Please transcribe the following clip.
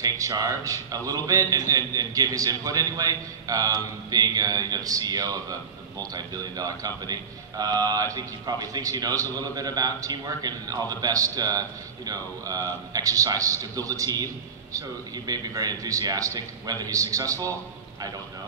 Take charge a little bit and give his input anyway, being the CEO of a multi-billion dollar company. I think he probably thinks he knows a little bit about teamwork and all the best exercises to build a team. So he may be very enthusiastic. Whether he's successful, I don't know.